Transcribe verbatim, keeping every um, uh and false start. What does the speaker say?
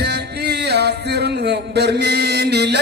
Iya sirnu birni.